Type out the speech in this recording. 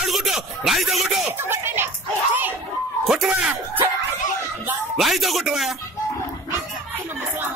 కొట్టు, రాయితో కొట్టు, కొట్టవా, రాయితో కొట్టవా.